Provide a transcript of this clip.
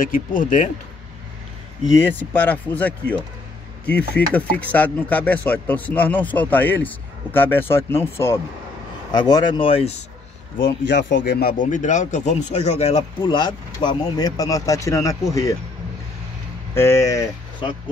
Aqui por dentro e esse parafuso aqui, ó, que fica fixado no cabeçote. Então, se nós não soltar eles, o cabeçote não sobe. Agora nós vamos, já folguemos a bomba hidráulica, vamos só jogar ela pro lado com a mão mesmo para nós estar tirando a correia. Só que